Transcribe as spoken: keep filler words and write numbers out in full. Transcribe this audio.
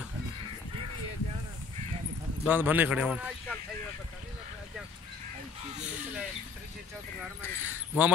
दांत भन्ने खड़े होन।